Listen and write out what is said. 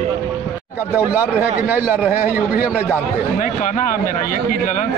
करते लड़ रहे हैं कि नहीं लड़ रहे हैं ये भी हम नहीं जानते। नहीं, कहना है मेरा ये कि ललन।